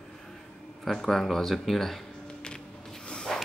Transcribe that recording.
Phát quang đỏ rực như này.